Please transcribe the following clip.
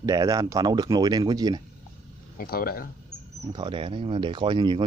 Đẻ ra toàn ông đực nổi lên quý chị này. Ông thợ đẻ đó. Ông thợ đẻ đấy mà để coi nhìn.